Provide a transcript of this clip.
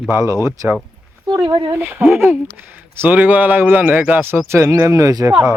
ভালো, বুঝছো? চুরি হলে খাবো। চুরি করা লাগবে না, গাছ হচ্ছে এমনি এমনি হয়েছে খাওয়া।